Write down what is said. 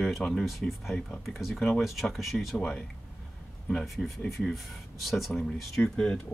Do it on looseleaf paper, because you can always chuck a sheet away. You know, if you've said something really stupid,